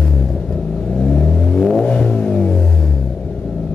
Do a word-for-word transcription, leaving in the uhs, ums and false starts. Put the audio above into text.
(no speech)